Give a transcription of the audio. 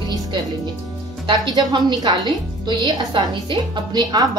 Greece कर लेंगे ताकि जब हम निकालें तो ये आसानी से अपने आप।